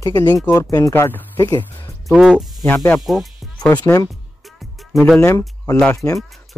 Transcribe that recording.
ठीक है, लिंक और पैन कार्ड, ठीक है। तो यहाँ पे आपको first name, middle name और लास्ट नेम। तो